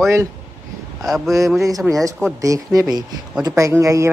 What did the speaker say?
Oil. अब मुझे ये समझ नहीं आया इसको देखने पे, और जो पैकिंग आई है।